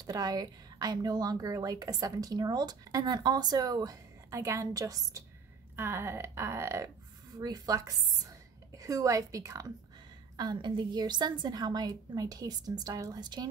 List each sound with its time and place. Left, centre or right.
0.0 s speech: right
5.8 s speech: right
7.3 s a woman's voice: right
10.3 s a woman's voice: right